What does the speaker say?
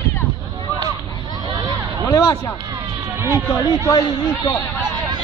No le vayas. Listo, listo, Eli, listo.